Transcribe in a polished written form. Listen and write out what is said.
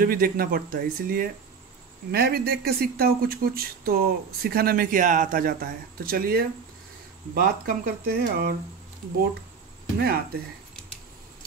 भी देखना पड़ता है, इसलिए मैं भी देख के सीखता हूँ कुछ कुछ, तो सिखाने में क्या आता जाता है। तो चलिए बात कम करते हैं और बोर्ड में आते हैं।